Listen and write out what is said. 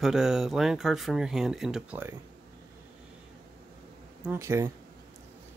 Put a land card from your hand into play. Okay.